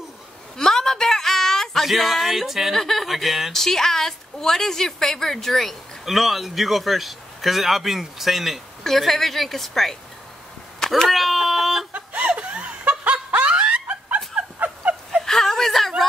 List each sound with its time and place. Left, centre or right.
0.6 s a sound: centre
1.9 s a woman's voice: centre
2.7 s a woman's voice: centre
3.5 s a woman's voice: centre
11.1 s a sound: centre
11.9 s snicker: right
15.2 s whimper: centre